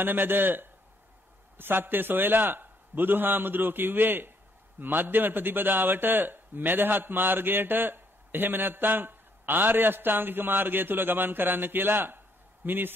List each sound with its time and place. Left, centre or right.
0.0 s a man's voice: right